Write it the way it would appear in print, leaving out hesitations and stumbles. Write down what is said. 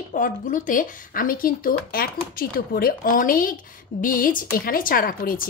পটগুলোতে আমি কিন্তু একত্রিত করে অনেক বীজ এখানে চারা করেছি।